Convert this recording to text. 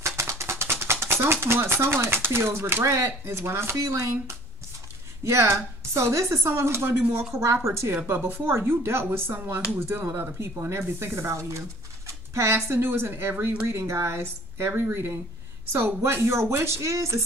Someone feels regret is what I'm feeling. Yeah, so this is someone who's going to be more cooperative. But before, you dealt with someone who was dealing with other people and they'll be thinking about you. Past and new is in every reading, guys. Every reading. So what your wish is, is